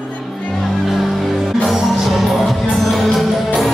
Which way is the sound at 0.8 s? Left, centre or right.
Centre.